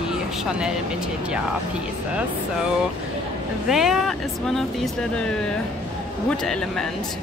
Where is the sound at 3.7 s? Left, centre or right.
Centre.